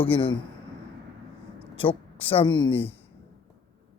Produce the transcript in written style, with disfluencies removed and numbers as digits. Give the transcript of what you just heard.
여기는 족삼리.